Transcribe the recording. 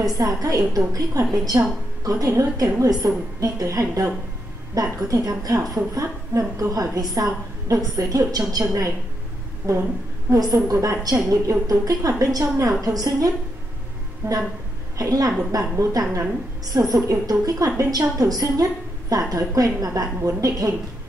Ra các yếu tố kích hoạt bên trong có thể lôi kéo người dùng đi tới hành động. Bạn có thể tham khảo phương pháp 5 câu hỏi vì sao được giới thiệu trong chương này. 4. Người dùng của bạn trải nghiệm yếu tố kích hoạt bên trong nào thường xuyên nhất? 5. Hãy làm một bản mô tả ngắn sử dụng yếu tố kích hoạt bên trong thường xuyên nhất và thói quen mà bạn muốn định hình.